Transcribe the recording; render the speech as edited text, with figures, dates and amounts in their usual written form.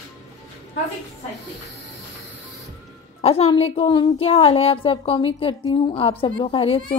अस्सलाम वालेकुम, क्या हाल है आप सबका? उम्मीद करती हूँ आप सब लोग खैरियत से।